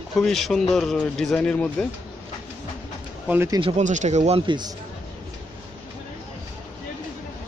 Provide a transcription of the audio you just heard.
খুবই সুন্দর ডিজাইনের মধ্যে, অনলি 350 টাকা ওয়ান পিস।